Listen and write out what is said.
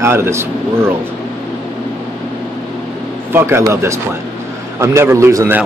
Out of this world. Fuck, I love this plant. I'm never losing that